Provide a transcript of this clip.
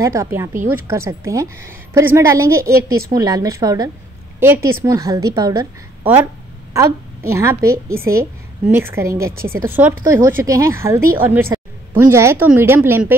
है तो आप यहाँ पे यूज कर सकते हैं। फिर इसमें डालेंगे 1 टीस्पून लाल मिर्च पाउडर, 1 टीस्पून हल्दी पाउडर और अब यहाँ पे इसे मिक्स करेंगे अच्छे से। तो सॉफ्ट तो हो चुके हैं, हल्दी और मिर्च भुन जाए तो मीडियम फ्लेम पे।